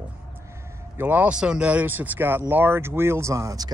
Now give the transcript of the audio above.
You'll also notice it's got large wheels on it. It's